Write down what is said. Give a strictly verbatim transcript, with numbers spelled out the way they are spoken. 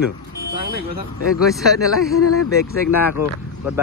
এই গৈছা, নেলাগে নেলাগে, বেগ চেগ নাই আকৌ। ক'ত।